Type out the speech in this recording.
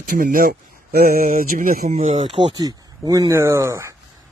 تمناو. جبنا لكم côté وين.